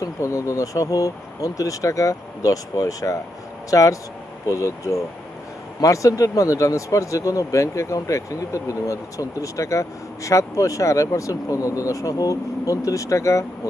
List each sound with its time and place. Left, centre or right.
0.0 s speech: left